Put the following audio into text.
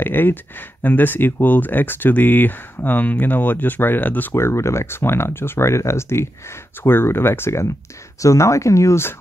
8, and this equals x to the, you know what, just write it as the square root of x. Why not just write it as the square root of x again? So now I can use